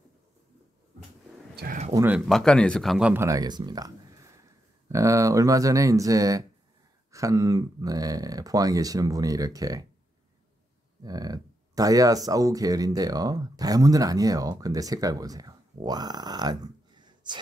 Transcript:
자, 오늘 막간에서 광고 한 판 하겠습니다. 얼마 전에 이제 한 포항에 계시는 분이 이렇게 다이아 사우 계열인데요. 다이아몬드는 아니에요. 근데 색깔 보세요. 와,